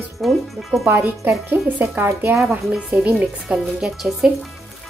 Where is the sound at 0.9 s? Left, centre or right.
Right.